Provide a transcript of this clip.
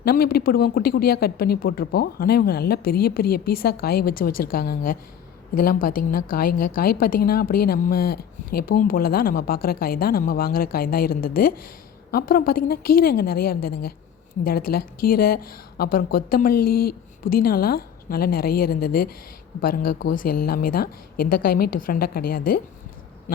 நம்ம எப்படி போடுவோம், குட்டி குட்டியாக கட் பண்ணி போட்டிருப்போம். ஆனால் இவங்க நல்லா பெரிய பெரிய பீஸாக காய வச்சு வச்சுருக்காங்கங்க. இதெல்லாம் பார்த்திங்கன்னா காய்ங்க. காய் பார்த்திங்கன்னா அப்படியே நம்ம எப்பவும் போல தான் நம்ம பார்க்குற காய் தான், நம்ம வாங்குகிற காய் தான் இருந்தது. அப்புறம் பார்த்திங்கன்னா கீரை அங்கே நிறையா இருந்ததுங்க. இந்த இடத்துல கீரை, அப்புறம் கொத்தமல்லி, புதினாலாம் நல்லா நிறைய இருந்தது. பாருங்கள், கோஸ் எல்லாமே தான், எந்த காயுமே டிஃப்ரெண்ட்டாக கிடையாது.